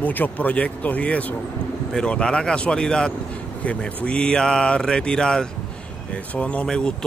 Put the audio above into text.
Muchos proyectos y eso, pero da la casualidad que me fui a retirar, eso no me gustó.